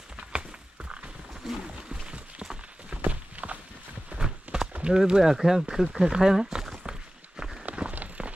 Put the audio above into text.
여기 뭐야, 그냥 가네?